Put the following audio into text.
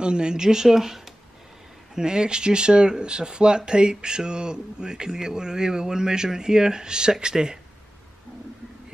On the inducer and the exducer, it's a flat type, so we can get away with one measurement here, 60.